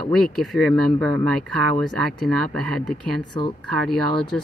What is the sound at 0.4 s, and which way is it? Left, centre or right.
Speech, centre.